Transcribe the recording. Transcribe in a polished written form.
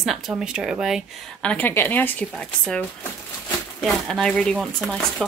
Snapped on me straight away, and I can't get any ice cube bags, so yeah, and I really want some iced coffee.